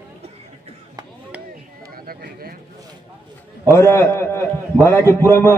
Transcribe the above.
और बालाजीपुरम।